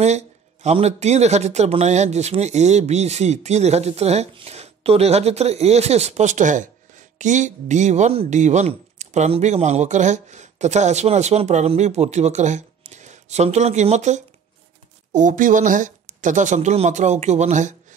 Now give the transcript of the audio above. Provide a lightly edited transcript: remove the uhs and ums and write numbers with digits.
में हमने तीन रेखाचित्र बनाए हैं जिसमें A B C तीन रेखाचित्र हैं। तो रेखाचित्र ए से स्पष्ट है कि D1 D1 प्रारंभिक मांग वक्र है तथा S1 S1 प्रारंभिक पूर्ति वक्र है। संतुलन कीमत OP1 है तथा संतुलन मात्रा OQ1 है।